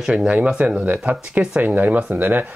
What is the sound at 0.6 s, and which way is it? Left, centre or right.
Speech, right.